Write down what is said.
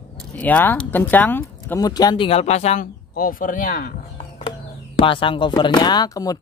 Ya, kencang. Kemudian tinggal pasang covernya. Pasang covernya, kemudian.